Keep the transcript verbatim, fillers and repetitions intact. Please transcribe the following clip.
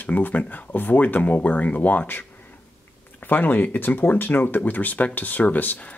The movement, avoid them while wearing the watch. Finally, it's important to note that with respect to service,